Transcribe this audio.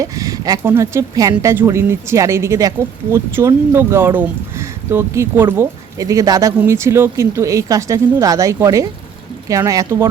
এখন হচ্ছে ফ্যানটা ঝরিয়ে নিচ্ছি। আর এদিকে দেখো প্রচণ্ড গরম, তো কি করব। এদিকে দাদা ঘুমিয়েছিল, কিন্তু এই কাজটা কিন্তু দাদাই করে, কেননা এত বড়।